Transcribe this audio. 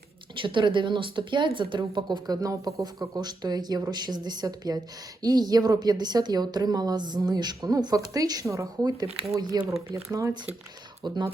4,95 за три упаковки. Одна упаковка коштує євро 65. І євро 50 я отримала знижку. Ну, фактично, рахуйте по євро 15 одна.